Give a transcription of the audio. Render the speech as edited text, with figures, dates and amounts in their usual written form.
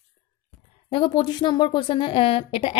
দেখো 25 নম্বর কোশ্চেনে এটা।